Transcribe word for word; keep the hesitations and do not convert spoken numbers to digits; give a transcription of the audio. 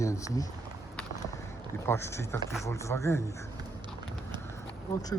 Pieniędzmi. I patrzcie, i taki Volkswagenik. Oczywiście.